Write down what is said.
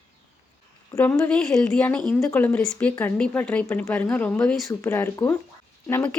ரொம்பவே ஹெல்த்தியான இந்த குழம்பு ரெசிபியை கண்டிப்பாக ட்ரை பண்ணி பாருங்கள். ரொம்பவே சூப்பராக இருக்கும். நமக்கு.